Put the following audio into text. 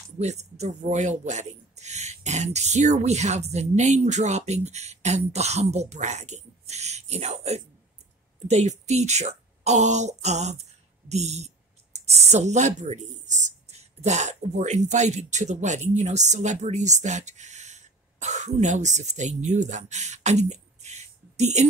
With the royal wedding. And here we have the name dropping and the humble bragging. You know, they feature all of the celebrities that were invited to the wedding, you know, celebrities that who knows if they knew them. I mean, the